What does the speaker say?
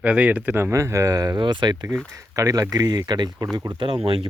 விதையை எடுத்து நம்ம விவசாயத்துக்கு கடையில் அக்ரி கடைக்கு கொண்டு போய் கொடுத்தா அவங்க வாங்கி.